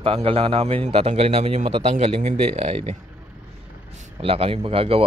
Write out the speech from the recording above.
Tanggal na namin, tatanggalin namin yung matatanggal, yung hindi ay wala kaming magagawa.